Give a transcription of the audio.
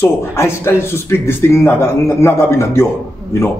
So I started to speak this thing ngingakabi nakuyona.